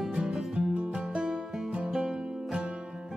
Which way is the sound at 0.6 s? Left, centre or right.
Right.